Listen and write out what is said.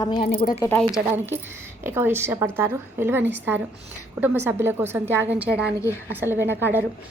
సమయాన్ని కూడా కేటాయించడానికి ఎక్కువ ఇష్టపడతారు, విలువనిస్తారు. కుటుంబ సభ్యుల కోసం త్యాగం చేయడానికి అసలు వెనకాడరు.